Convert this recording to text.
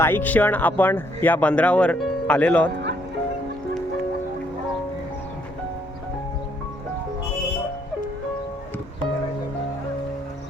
काही क्षण आपण या बंदरावर आलेलो आहोत.